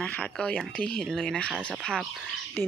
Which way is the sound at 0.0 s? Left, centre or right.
Left.